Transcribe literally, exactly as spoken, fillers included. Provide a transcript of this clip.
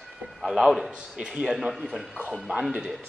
allowed it, if he had not even commanded it.